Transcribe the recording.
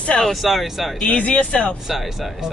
Oh, sorry. Easy yourself. Sorry.